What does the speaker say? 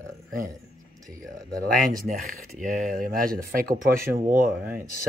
Man, the Landsknecht, yeah, imagine the Franco-Prussian War, right?